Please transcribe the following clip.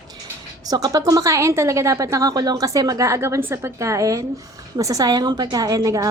So kapag kumakain talaga dapat nakakulong kasi mag-aagawan sa pagkain. Masasayang ang pagkain, nag